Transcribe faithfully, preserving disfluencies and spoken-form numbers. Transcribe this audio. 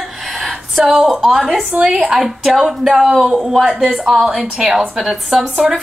So honestly, I don't know what this all entails, but it's some sort of